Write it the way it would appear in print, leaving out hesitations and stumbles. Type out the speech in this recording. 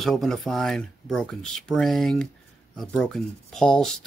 Was hoping to find broken spring, a broken pulse.